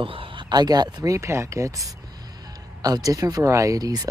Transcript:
I got 3 packets of different varieties.